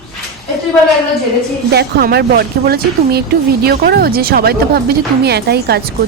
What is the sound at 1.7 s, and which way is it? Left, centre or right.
Speech, right.